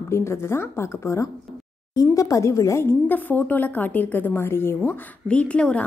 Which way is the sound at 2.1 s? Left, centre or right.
Left.